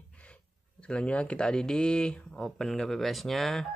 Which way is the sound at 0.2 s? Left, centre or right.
Left.